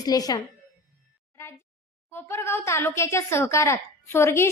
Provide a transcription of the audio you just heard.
विश्लेषण. कोपरगाव तालुक्याच्या सहकारात स्वर्गीय.